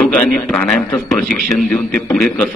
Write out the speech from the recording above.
योग आणि प्राणायामचंच प्रशिक्षण देऊन ते पुढे कसं.